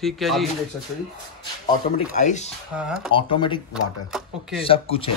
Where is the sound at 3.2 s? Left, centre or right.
Centre.